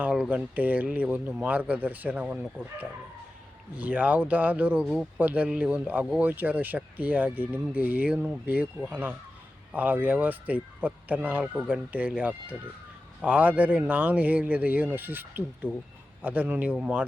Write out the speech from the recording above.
ಗಂಟೆಯಲ್ಲಿ ಒಂದು ಮಾರ್ಗದರ್ಶನವನ್ನು ಕೊಡ್ತಾರೆ. ಯಾವುದಾದರೂ ರೂಪದಲ್ಲಿ ಒಂದು ಅಗೋಚರ ಶಕ್ತಿಯಾಗಿ ನಿಮಗೆ ಏನು ಬೇಕು ಹಣ, ಆ ವ್ಯವಸ್ಥೆ 24 ಗಂಟೆಯಲ್ಲಿ ಆಗ್ತದೆ. ಆದರೆ ನಾನು ಹೇಳಿದ ಏನು ಶಿಸ್ತುಂಟು ಅದನ್ನು ನೀವು.